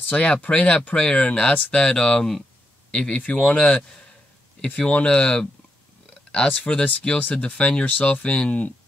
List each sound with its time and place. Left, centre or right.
0.1 s speech: left
6.5 s speech: left